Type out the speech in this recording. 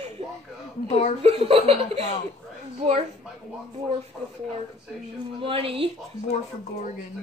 Barf before Barf before money. Borf for Gorgon.